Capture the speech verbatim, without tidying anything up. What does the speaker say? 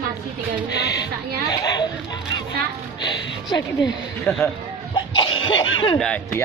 Masih tiga lima sisanya. Sisa. Sakit ya. Udah itu ya.